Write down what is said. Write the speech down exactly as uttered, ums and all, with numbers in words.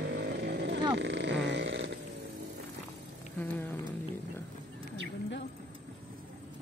No. Mm. Ang ganda oh.